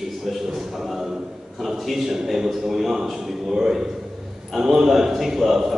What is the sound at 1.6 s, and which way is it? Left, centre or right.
A man's voice, centre.